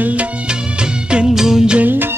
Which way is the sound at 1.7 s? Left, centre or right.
Right.